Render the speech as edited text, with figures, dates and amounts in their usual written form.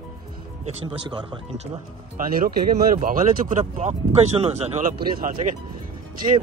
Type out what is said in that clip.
एकछिनपछि घर फर्किन्छु म। पानी रोक्यो क्या मेरो भगवान्ले चाहिँ कुरा पक्कै सुन्नुहुन्छ भने मलाई पुरै थाहा छ क्या। जे।